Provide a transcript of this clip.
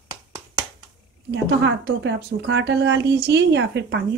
या तो हाथों पे आप सूखा आटा लगा लीजिए या फिर पानी।